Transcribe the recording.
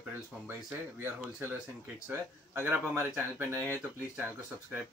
Apparels Mumbai से। We are wholesalers in kids wear. अगर आप हमारे चैनल पे नए हैं तो प्लीज़ चैनल को सब्सक्राइब।